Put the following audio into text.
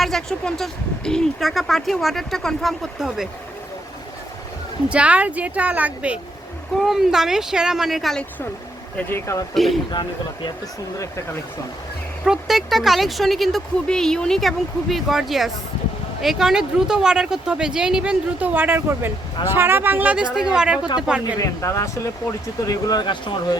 150 টাকা পাঠিয়ে অর্ডারটা কনফার্ম করতে হবে। যার যেটা লাগবে, কম দামে সেরা মানের কালেকশন। এই যে কালারটা দেখেন, রানী গোলাপি, এত সুন্দর একটা কালেকশন। প্রত্যেকটা কালেকশনই কিন্তু খুবই ইউনিক এবং খুবই গর্জিয়াস। এই কারণে দ্রুত অর্ডার করতে হবে। যেই নেবেন দ্রুত অর্ডার করবেন। সারা বাংলাদেশ থেকে অর্ডার করতে পারবেন। তারা আসলে পরিচিত রেগুলার কাস্টমার হয়ে।